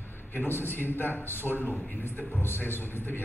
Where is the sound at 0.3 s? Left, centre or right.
Left.